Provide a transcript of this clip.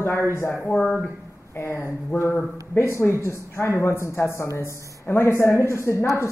Diaries.org, and we're basically just trying to run some tests on this. And like I said, I'm interested not just